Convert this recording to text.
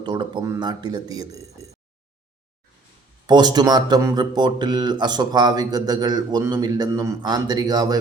ത്തോടൊപ്പം നാട്ടിലെത്തിയത്. Postmortem റിപ്പോർട്ടിൽ അസ്വാഭാവികതകൾ ഒന്നുമില്ലെന്നും ആന്തരികാവയവ.